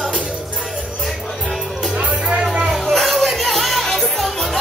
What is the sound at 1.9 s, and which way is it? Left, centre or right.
Music, centre.